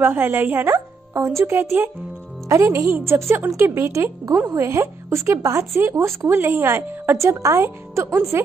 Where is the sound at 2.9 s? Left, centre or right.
Right.